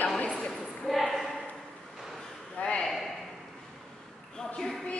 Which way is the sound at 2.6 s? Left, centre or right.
Left.